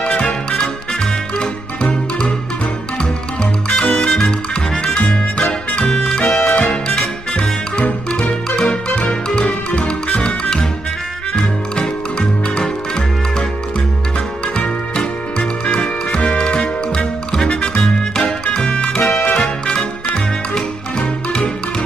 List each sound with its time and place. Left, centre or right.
0.0 s music: centre
3.6 s music: left
6.5 s music: left
11.7 s music: centre
14.6 s music: left